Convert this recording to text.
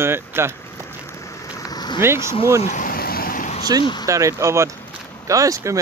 Että miksi mun synttärit ovat 20.